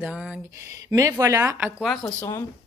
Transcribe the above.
Dingue. Mais voilà à quoi ressemble.